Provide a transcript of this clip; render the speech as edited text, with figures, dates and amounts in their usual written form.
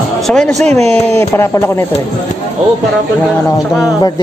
Sa Wednesday, may parapol ako nito eh. Oo, parapol ka. Yung ano, itong birthday.